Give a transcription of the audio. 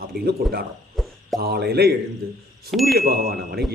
அப்படின்னு கொண்டாடுறோம். காலையில் எழுந்து சூரிய பகவானை வணங்கி.